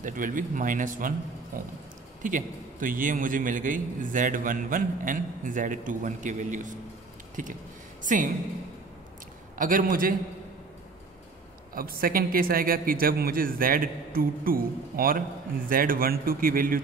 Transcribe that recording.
That will be -1 ohm. ठीक है, तो ये मुझे मिल गई Z11 and Z21 के वैल्यूज़। ठीक है, सेम अगर मुझे अब सेकंड केस आएगा कि जब मुझे Z22 और Z12 की वैल्यू।